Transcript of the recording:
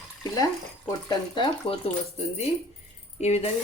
ఇలా పొట్టంతా పోతూ వస్తుంది. ఈ విధంగా.